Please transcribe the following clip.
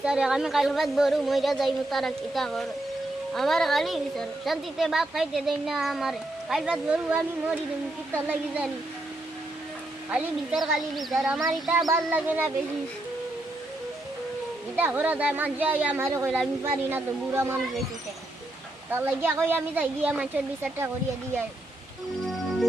আমি কাইল বাদ বড় মইরা যাইমু, তারা কিতা করে? আমার খালি বিচার, শান্তিতে ভাত খাইতে দেয় না আমারে। কাইল বাদ বড় আমি মরি যাইমু, কিতা লাগি জানি। খালি বিচার, খালি বিচার, আমার ইতা ভাল লাগে না বেশি। কিতা করা যায়, মানষে আইয়া আমারে কইলা, আমি পারি না তো, বুড়া মানুষ অইছে। তার লাগিয়া কই আমি যাই গিয়া মানষর বিচারটা করিয়া দিয়া আই।